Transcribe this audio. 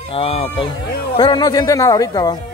Ah, ok. Pero no siente nada ahorita, va.